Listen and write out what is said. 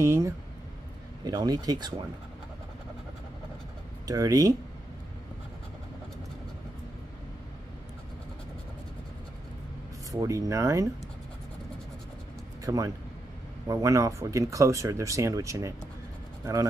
It only takes one. 30. 49. Come on. We're one off. We're getting closer. They're sandwiching it. I don't